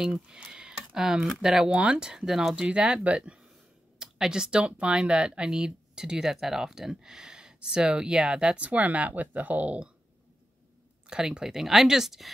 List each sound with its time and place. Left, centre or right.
0.0 s speech: centre
2.5 s speech: centre
11.1 s speech: centre